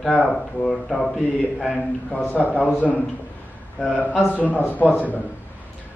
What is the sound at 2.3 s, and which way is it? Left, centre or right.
Speech, left.